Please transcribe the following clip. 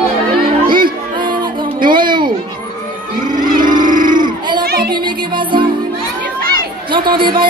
Ni waye wo. Elle a pas pu mais bazar. J'entends des bails.